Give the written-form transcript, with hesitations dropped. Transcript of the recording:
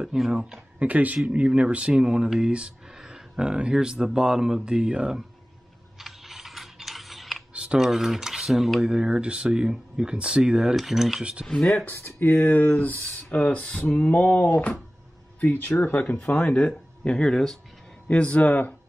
But you know, in case you've never seen one of these, here's the bottom of the starter assembly there, just so you can see that if you're interested. Next is a small feature, if I can find it. Yeah, here it is. Is